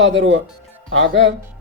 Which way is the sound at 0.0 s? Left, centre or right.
Right.